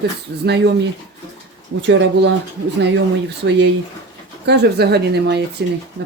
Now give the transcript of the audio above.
Хтось знайомі, вчора була у знайомої в своєї. Каже, взагалі немає ціни на